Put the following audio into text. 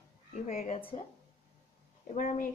হয়ে গেছে। এবার আমি